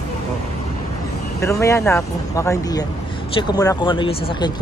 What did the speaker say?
Oo. Pero maya na ako, baka hindi yan. Check ko muna kung ano yung sasakyan ko.